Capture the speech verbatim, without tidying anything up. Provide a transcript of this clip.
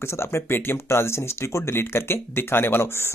के साथ अपने Paytm transaction history को डिलीट करके दिखाने वाला हूं।